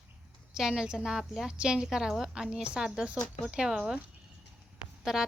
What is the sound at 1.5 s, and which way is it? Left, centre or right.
A woman's voice, centre.